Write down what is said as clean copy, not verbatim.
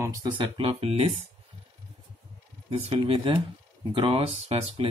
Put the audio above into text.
Forms the circle of Willis. This will be the gross vascular.